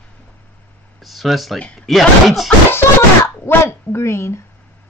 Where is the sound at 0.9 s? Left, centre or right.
Centre.